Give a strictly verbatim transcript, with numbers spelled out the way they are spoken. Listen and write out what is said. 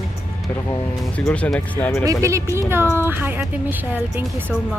Pero kung siguro sa next namin na May balik, Pilipino! Hi, Ate Michelle. Thank you so much.